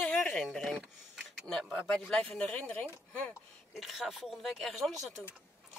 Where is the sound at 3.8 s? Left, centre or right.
Centre.